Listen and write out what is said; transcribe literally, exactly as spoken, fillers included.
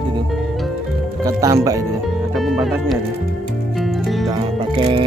Itu dekat tambak itu ada pembatasnya itu. Kita pakai.